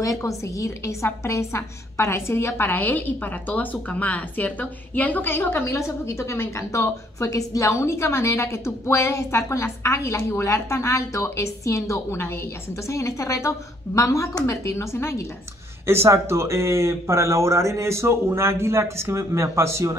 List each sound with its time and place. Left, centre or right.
0.0 s a woman's voice: left
5.7 s a woman's voice: left
15.9 s speech: right